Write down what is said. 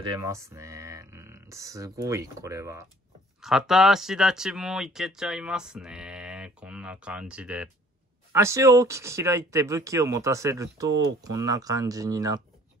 出ますね。うん、すごい、これは。片足立ちもいけちゃいますね。こんな感じで。足を大きく開いて武器を持たせると、こんな感じになっ